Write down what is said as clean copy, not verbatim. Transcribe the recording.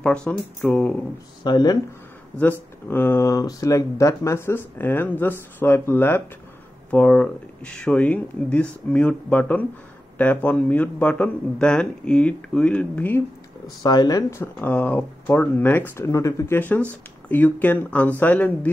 Person to silent, just select that message and just swipe left for showing this mute button. Tap on mute button, then it will be silent for next notifications. You can unsilent.